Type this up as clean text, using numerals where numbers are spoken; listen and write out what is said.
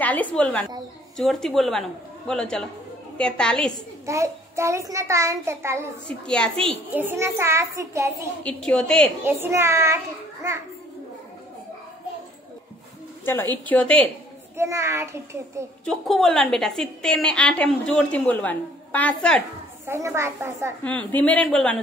40 બોલવાનું, જોરથી બોલવાનું. બોલો ચલો. 43. 40 ને 3 43. 87. 80 ને 7 87. 78. 80 ને 8 ના. ચલો 78. 70 ને 8 78. ચોખ્ખું બોલવાનું બેટા. 70 ને 8 એમ જોરથી બોલવાનું. 65. 60 ને 5 65. ધીમે રહીને બોલવાનું.